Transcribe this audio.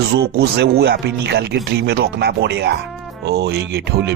जो कुछ है वो यहाँ पे निकाल के ट्री में रोकना पड़ेगा। ओ, ये ठेवले।